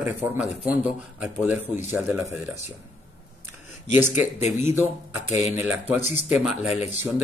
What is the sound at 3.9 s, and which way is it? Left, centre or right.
Speech, centre.